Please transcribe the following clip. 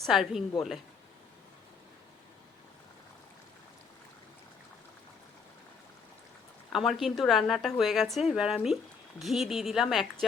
Serving বলে। আমার কিন্তু রান্নাটা হয়ে গেছে। এবার আমি ঘি দিয়ে দিলাম 1 চামচ।